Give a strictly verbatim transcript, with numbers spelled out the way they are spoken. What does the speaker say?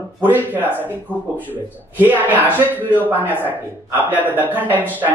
पुढील खेळासाठी खूप खूप शुभेच्छा. हे आणि असेच व्हिडिओ पाहण्यासाठी आपल्या the Deccan times.